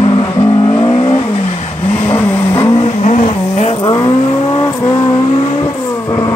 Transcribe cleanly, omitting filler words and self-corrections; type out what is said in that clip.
(no speech)